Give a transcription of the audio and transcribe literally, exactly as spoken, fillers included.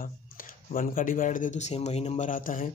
One का divide दे तो same वही नंबर आता है।